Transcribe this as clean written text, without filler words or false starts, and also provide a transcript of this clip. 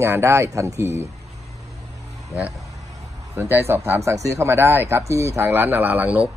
งานได้ทันที นะ สนใจสอบถามสั่งซื้อเข้ามาได้ครับที่ทางร้านนาราลังนก